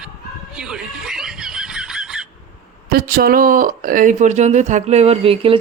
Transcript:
তো চলো এই পর্যন্ত থাকলো। এবার বিকেলে।